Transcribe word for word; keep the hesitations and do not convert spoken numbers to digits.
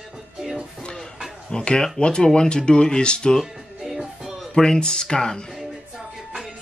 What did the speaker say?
Okay, what we want to do is to print scan.